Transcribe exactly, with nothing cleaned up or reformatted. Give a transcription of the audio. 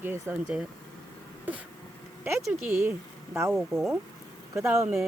여기에서 이제 떼죽이 나오고, 그 다음에.